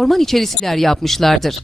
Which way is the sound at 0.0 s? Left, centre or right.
Centre.